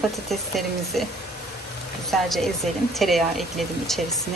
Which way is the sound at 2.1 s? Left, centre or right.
Centre.